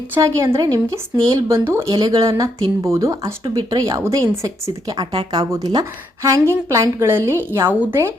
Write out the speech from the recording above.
ಹೆಚ್ಚಾಗಿ ಅಂದರೆ ನಿಮಗೆ ಸ್ನೇಲ್ ಬಂದು ಎಲೆಗಳನ್ನು ತಿನ್ಬೋದು. ಅಷ್ಟು ಬಿಟ್ಟರೆ ಯಾವುದೇ ಇನ್ಸೆಕ್ಟ್ಸ್ ಇದಕ್ಕೆ ಅಟ್ಯಾಕ್ ಆಗೋದಿಲ್ಲ. ಹ್ಯಾಂಗಿಂಗ್ ಪ್ಲಾಂಟ್ಗಳಲ್ಲಿ ಯಾವುದೇ.